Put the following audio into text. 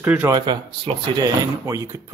Screwdriver slotted in, or you could